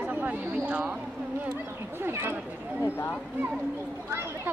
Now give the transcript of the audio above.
サファリ見た？見えた。キュウリ食べてる。見えた？